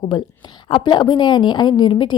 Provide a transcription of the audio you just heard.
कुबल. आपल्या अभिनयाने आणि निर्मिती.